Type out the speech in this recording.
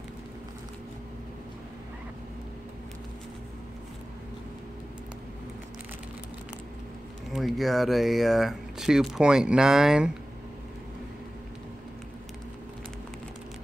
We got a 2.9.